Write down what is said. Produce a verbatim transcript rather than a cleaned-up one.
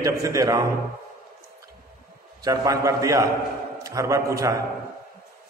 जब से दे रहा हूँ, चार पांच बार दिया, हर बार पूछा है।